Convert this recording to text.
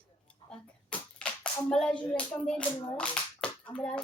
Bak. Ambalajı reklam değildir bu arada. Ambalaj.